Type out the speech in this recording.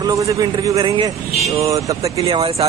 लोगों से भी इंटरव्यू करेंगे। तो तब तक के लिए हमारे साथ।